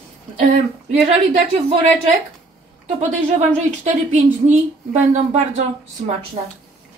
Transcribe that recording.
Jeżeli dacie w woreczek, to podejrzewam, że i 4-5 dni będą bardzo smaczne.